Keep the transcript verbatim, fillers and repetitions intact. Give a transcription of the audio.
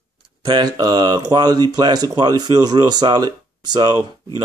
Pass, uh, quality, plastic quality feels real solid. So, you know.